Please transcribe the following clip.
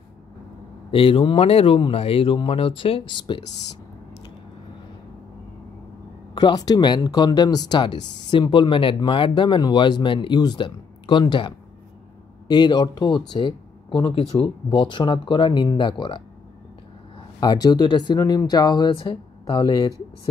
এই রুম মানে রুম না, এই রুম মানে হচ্ছে space. Crafty men condemn studies, simple men admire them and wise men use them. Condemn এর অর্থ হচ্ছে কোনো কিছু ভৎসনাত করা, নিন্দা করা। আর যেহেতু এটা সিনোনিম চাওয়া হয়েছে, তাহলে এর